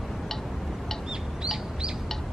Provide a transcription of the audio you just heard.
(no speech)